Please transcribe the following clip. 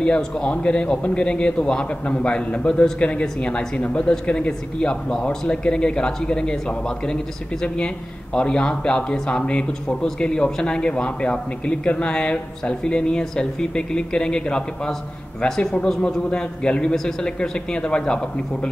या उसको ऑन करें, ओपन करेंगे तो वहाँ पे अपना मोबाइल नंबर दर्ज करेंगे, CNIC number दर्ज करेंगे, सिटी आप लाहौर सेलेक्ट करेंगे, कराची करेंगे, इस्लामाबाद करेंगे, जिस सिटी से भी हैं। और यहाँ पे आपके सामने कुछ फ़ोटोज़ के लिए ऑप्शन आएंगे, वहाँ पे आपने क्लिक करना है, सेल्फी लेनी है, सेल्फी पे क्लिक करेंगे। अगर आपके पास वैसे फ़ोटोज़ मौजूद हैं गैलरी में से सेलेक्ट कर सकते हैं, अदरवाइज़ आप अपनी फ़ोटो।